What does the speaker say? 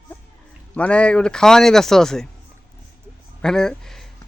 মানে ওটা খাওয়া নিয়ে ব্যস্ত আছে মানে।